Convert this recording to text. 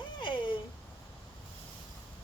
Hey.